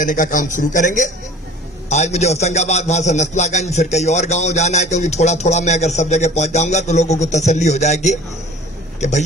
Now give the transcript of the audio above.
देने का काम शुरू करेंगे। आज मुझे होशंगाबाद, वहां से नसलागंज, फिर कई और गांव जाना है, क्योंकि थोड़ा थोड़ा मैं अगर सब जगह पहुंच जाऊंगा तो लोगों को तसल्ली हो जाएगी कि भैया।